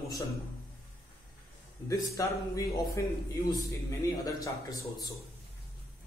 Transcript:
Motion. This term we often use in many other chapters also.